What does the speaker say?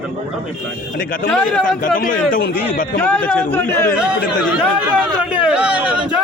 కూడా మేము ప్లాన్ చేస్తాం. అంటే గతంలో ఎంత ఉంది ఈ బతుకమ్మకుంట చెరువు? ఇప్పుడు ఎంత?